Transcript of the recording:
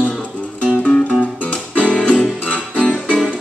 (no speech)